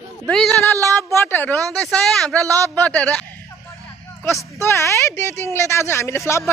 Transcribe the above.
दुईजना लभ बर्डहरू आउँदैछ है, हाम्रो लभ बर्डहरू। कस्तो है डेटिङले त आज हामीले फ्लप।